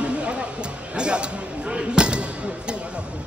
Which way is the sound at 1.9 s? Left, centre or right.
Centre.